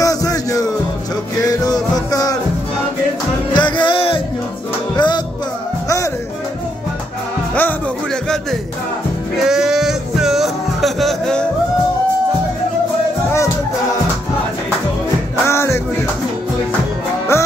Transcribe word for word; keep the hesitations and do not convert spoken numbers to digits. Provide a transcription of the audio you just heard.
Señor, yo quiero tocar. Santiagueño, ¡epa! ¡Dale! ¡Vamos, Julia, cante! ¡Eso! Dale, Julia.